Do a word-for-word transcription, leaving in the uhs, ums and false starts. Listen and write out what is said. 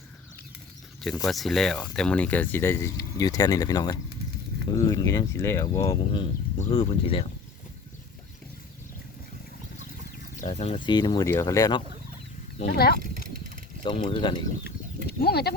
จนกว่าสิแล้วแต่มื้อนี้ก็สิได้อยู่แถวนี้แหละพี่น้องเอ้ย มื้ออื่นก็ยังสิแล้วบ่บ่ฮู้มื้อฮื้อเพิ่นสิแล้ว แต่สังกะสีในมือเดียวก็แล้วเนาะ มุง จักแล้ว สองมือคือกันอีก มุ่งจัก